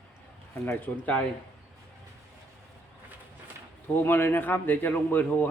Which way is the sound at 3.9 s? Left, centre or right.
Left.